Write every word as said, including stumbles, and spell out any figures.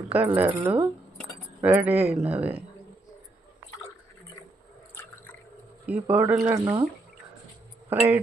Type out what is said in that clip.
కలర్లు రెడీ అయినవి. ఈ పొడులను ఫ్రైడ్.